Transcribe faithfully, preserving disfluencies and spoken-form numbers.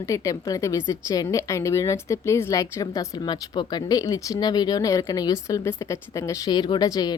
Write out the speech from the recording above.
ఈ టెంపుల్ అయితే విజిట్ చేయండి. అండ్ వీడియో నచ్చితే ప్లీజ్ లైక్ చేయడం అసలు మర్చిపోకండి. ఇది చిన్న వీడియోని ఎవరికైనా యూస్ఫుల్ అనిపిస్తే ఖచ్చితంగా షేర్ కూడా చేయండి.